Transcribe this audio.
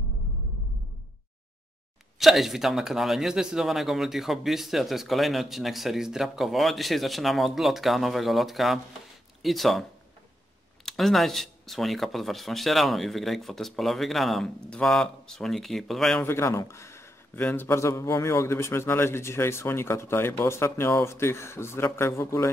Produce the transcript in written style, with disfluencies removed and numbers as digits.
Cześć, witam na kanale Niezdecydowanego Multihobbysty, a to jest kolejny odcinek serii Zdrapkowo. Dzisiaj zaczynamy od lotka, nowego lotka. I co? Znajdź słonika pod warstwą ścieralną i wygraj kwotę z pola wygrana. Dwa słoniki podwajają wygraną. Więc bardzo by było miło, gdybyśmy znaleźli dzisiaj słonika tutaj, bo ostatnio w tych zdrapkach w ogóle